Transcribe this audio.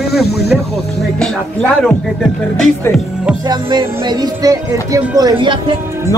Vives muy lejos, me queda claro que te perdiste. O sea, ¿me diste el tiempo de viaje? No.